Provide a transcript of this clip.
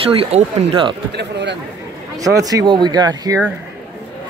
Actually opened up. So let's see what we got here.